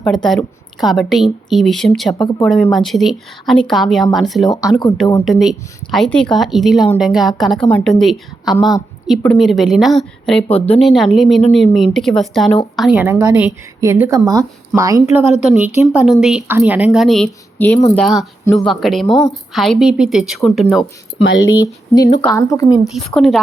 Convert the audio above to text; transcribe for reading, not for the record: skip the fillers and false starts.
పడతారు. కాబట్టి ఈ విషయం చెప్పకపోవడమే మంచిది అని కావ్య మనసులో అనుకుంటూ ఉంటుంది. అయితే ఇక ఇదిలా ఉండగా కనకం అంటుంది, అమ్మా ఇప్పుడు మీరు వెళ్ళినా రేపొద్దున్నే మళ్ళీ నేను మీ ఇంటికి వస్తాను అని అనగానే, ఎందుకమ్మా మా ఇంట్లో వాళ్ళతో నీకేం పనుంది అని అనగానే, ఏముందా నువ్వక్కడేమో హై బీపీ తెచ్చుకుంటున్నావు, మళ్ళీ నిన్ను కాన్పుకి మేము తీసుకొని